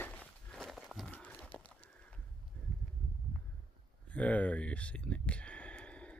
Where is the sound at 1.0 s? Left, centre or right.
Left.